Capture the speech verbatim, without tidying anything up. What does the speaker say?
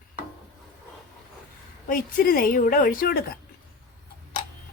അപ്പോൾ ഇച്ചിരി നെയ്യ് കൂടെ ഒഴിച്ചു കൊടുക്കാം.